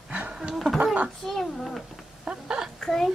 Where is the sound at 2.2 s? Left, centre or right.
Right.